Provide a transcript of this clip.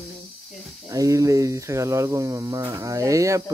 Ahí le regaló algo a mi mamá a ella.